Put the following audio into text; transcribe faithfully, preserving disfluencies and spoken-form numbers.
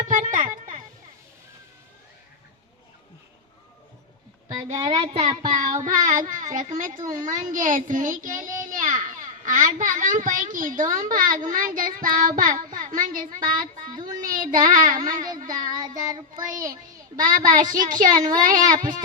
वापरतात. पगाराचा पाव भाग रकमेतून म्हणजेच मी केलेल्या आठ भागांपैकी दोन भाग म्हणजेच पाव भाग म्हणजेच पाच दुने दहा म्हणजेच दहा हजार रुपये बाबा शिक्षण, वह्या, पुस्तक.